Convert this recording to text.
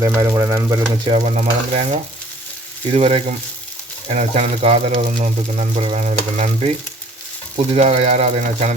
அதே மாதிரி உங்களோட நண்பர்களுக்கும் ஷேர் பண்ண மறந்துடாங்க. இதுவரைக்கும் எனது சேனலுக்கு ஆதரவு தந்து நண்பர்கள் அனைவருக்கும் நன்றி. புதிதாக யாராவது எனது சேனல்.